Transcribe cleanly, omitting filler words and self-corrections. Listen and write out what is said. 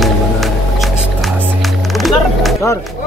बना रहे कुछ इस तरह से। सर।